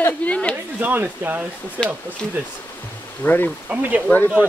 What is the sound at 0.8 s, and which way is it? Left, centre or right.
Speech, right.